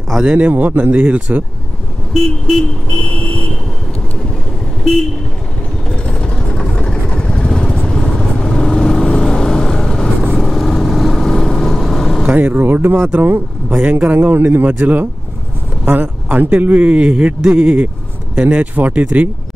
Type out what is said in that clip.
అదేనేమో నంది హిల్స్. కానీ రోడ్డు మాత్రం భయంకరంగా ఉండింది మధ్యలో, until we hit the NH 43.